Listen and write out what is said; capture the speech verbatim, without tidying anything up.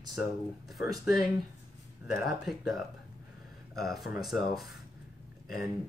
So the first thing that I picked up uh, for myself, and